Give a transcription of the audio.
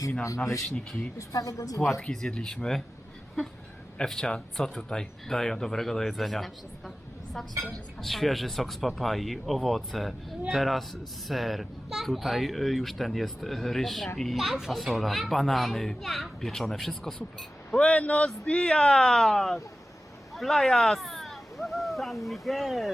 Na naleśniki. Już prawie godzinę. Płatki zjedliśmy. Ewcia, co tutaj dają dobrego do jedzenia? Na wszystko. Sok świeży z papai. Świeży sok z papai, owoce, teraz ser, tutaj już ten jest ryż i fasola, banany pieczone, wszystko super. Buenos dias! Playa San Miguel!